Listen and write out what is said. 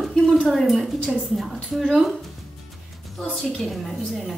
Yumurtalarımı içerisine atıyorum. Toz şekerimi üzerine